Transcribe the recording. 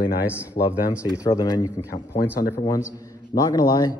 Nice, love them. So you throw them in, you can count points on different ones. Not gonna lie,